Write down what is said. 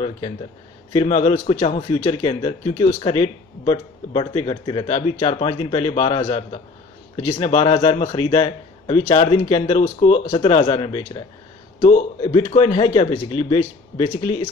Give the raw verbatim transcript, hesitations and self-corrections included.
के अंदर। फिर मैं अगर उसको चाहूँ फ्यूचर के अंदर, क्योंकि उसका रेट बढ़ बढ़ते घटते रहता है। अभी चार पाँच दिन पहले बारह हज़ार था, तो जिसने बारह हज़ार में ख़रीदा है अभी चार दिन के अंदर उसको सत्रह हज़ार में बेच रहा है। तो बिटकॉइन है क्या बेसिकली? बेसिकली इस।